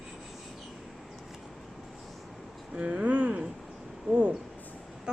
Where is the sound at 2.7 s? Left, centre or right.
Right.